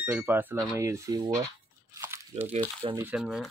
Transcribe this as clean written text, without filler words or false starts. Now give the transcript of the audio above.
फिर पार्सल हमें ये रिसीव हुआ है जो कि इस कंडीशन में।